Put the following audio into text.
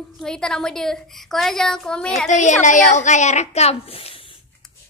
Bagi tahu nama dia. Korang jangan komen. Itu ialah yang orang yang rakam.